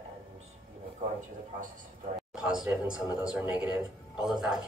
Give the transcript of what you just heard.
And going through the process of growing positive, and some of those are negative. All of that.